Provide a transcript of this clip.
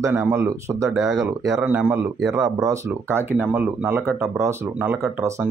నెమళ్ళు, శుద్ధ డేగలు, ఎర్ర నెమళ్ళు, ఎర్ర అబ్రాసులు, కాకి నెమళ్ళు, నల్లకట్టు అబ్రాసులు, నల్లకట్టు రసం.